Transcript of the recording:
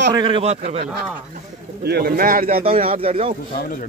करके बात कर पहले। ये ले, मैं हट जाता हूँ, यहाँ हट जाऊँ।